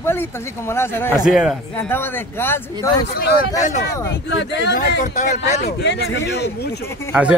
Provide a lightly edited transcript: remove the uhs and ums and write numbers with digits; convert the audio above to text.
Igualito, así como Lázaro. Así era. Andaba descalzo y todo. Y no se cortaba el pelo. Y no se cortaba el pelo. Sí. Mucho. Así.